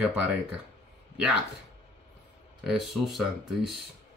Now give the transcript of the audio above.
Aparezca. Ya. Jesús santísimo.